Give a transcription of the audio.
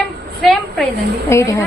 Same price అండి. 800.